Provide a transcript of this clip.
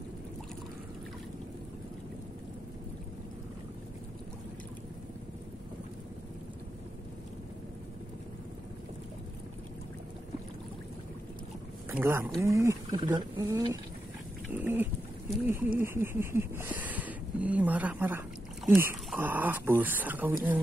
Tenggelam. Ih, tidak. Ih, ih, ih, ih, marah, marah. Ih, kah besar kawitnya.